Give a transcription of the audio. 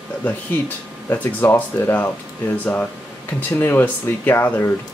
The heat that's exhausted out is continuously gathered.